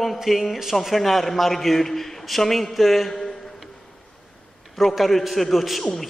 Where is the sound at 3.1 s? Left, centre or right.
Centre.